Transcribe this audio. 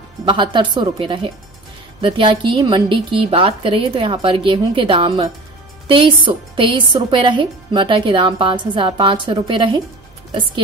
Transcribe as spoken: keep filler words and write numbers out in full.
बहत्तर सौ रुपये रहे। दतिया की मंडी की बात करें तो यहाँ पर गेहूं के दाम तेईस सौ तेईस रुपए रहे। मटर के दाम पांच हजार पांच रुपए रहे। इसके।